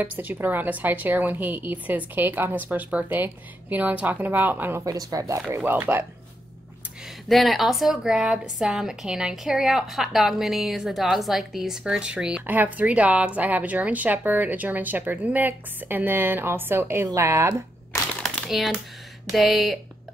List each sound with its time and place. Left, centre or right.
0.0 s a woman's voice: right
4.8 s speech: right
5.6 s a woman's voice: right
7.2 s a woman's voice: centre
12.4 s a woman's voice: right
18.2 s a sound: centre
19.3 s a woman's voice: centre